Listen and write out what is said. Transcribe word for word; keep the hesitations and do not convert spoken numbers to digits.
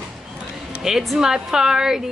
It's my party.